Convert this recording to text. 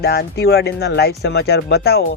દાંતીવાડા ડેમના લાઈવ સમાચાર બતાવો.